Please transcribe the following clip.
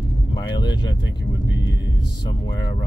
Mileage, I think it would be somewhere around.